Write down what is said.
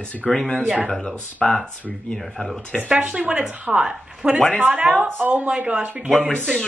Disagreements, we've had little spats, we've, you know, had little tiffs. Especially when it's hot. When it's hot out, oh my gosh, we can't When we're